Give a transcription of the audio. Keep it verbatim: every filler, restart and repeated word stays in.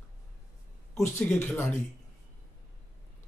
कुश्ती के खिलाड़ी।